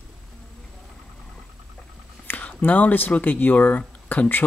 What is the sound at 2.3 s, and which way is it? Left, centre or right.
Speech, left.